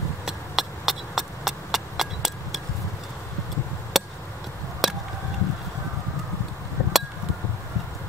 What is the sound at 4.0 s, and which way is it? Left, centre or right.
Chop, centre.